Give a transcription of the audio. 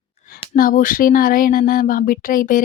ನಾವು ಶ್ರೀನಾರಾಯಣನ ಬಿಟ್ಟರೆ ಬೇರೆ.